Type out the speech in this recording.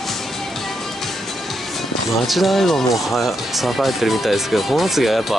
町田はもう栄えてるみたいですけど、本厚木はやっぱ。